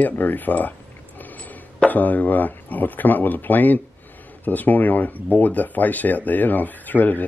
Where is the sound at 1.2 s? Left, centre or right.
Left.